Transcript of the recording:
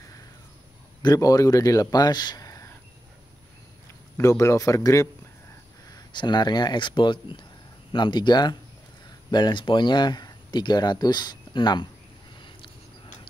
Grip ori udah dilepas, double over grip, senarnya X-Bolt 63, balance pointnya 306.